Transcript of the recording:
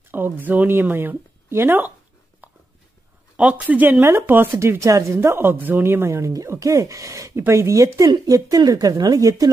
ஆக்சோனியம் ion. ஏன்னா oxygen மேல positive charge இருந்தா ஆக்சோனியம் அயான் இங்க. ஓகே, இப்போ இது எத்தில் இருக்கிறதுனால எத்தில்.